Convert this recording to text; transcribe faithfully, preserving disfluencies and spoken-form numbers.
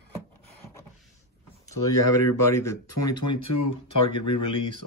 So there you have it, everybody, the twenty twenty-two Target re-release.